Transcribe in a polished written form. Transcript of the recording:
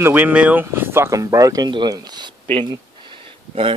The windmill, fucking broken, doesn't spin. No.